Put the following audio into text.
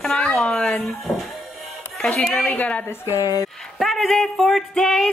And I won. Because she's really good at this game. That is it for today.